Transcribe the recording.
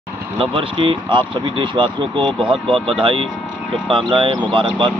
नववर्ष की आप सभी देशवासियों को बहुत बहुत बधाई, शुभकामनाएं, मुबारकबाद।